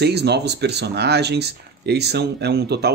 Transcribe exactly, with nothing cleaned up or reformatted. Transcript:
Seis novos personagens, e aí são, é um total.